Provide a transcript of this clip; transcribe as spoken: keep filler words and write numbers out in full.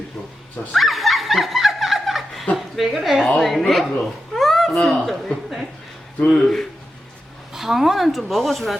자, 시작. 왜 그래, 아, 선생님? 오그라들어. 하나, 진짜 왜 그래? 둘. 방어는 좀 먹어줘야.